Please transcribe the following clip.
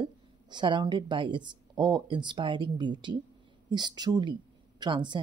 Surrounded by its awe-inspiring beauty, is truly transcendent.